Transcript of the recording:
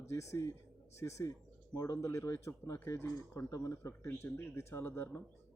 GCCC 320 చొప్పున KG కొంటామని ప్రకటించింది. ఇది చాలా దారుణం.